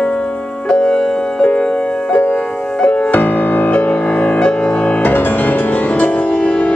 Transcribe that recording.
(no speech)